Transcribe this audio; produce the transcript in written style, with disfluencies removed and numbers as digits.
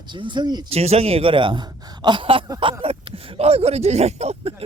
진성이. 진성이 그래. 아, 그래, 진짜.